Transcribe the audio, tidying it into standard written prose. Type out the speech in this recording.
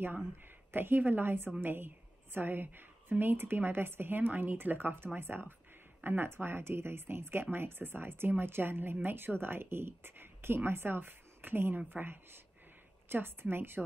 Young, but he relies on me. So for me to be my best for him, I need to look after myself. And that's why I do those things, get my exercise, do my journaling, make sure that I eat, keep myself clean and fresh, just to make sure.